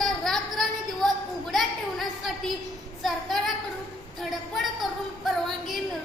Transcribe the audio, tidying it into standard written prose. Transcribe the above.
रात्र आणि दिवस उघड्या ठेवण्यासाठी सरकाराकडून धडपड करून परवानगी.